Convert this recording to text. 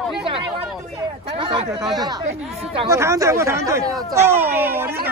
台湾队，我台湾队，我台湾队。哦。